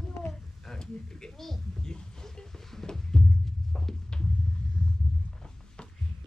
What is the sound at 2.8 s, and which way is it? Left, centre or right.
Music, centre.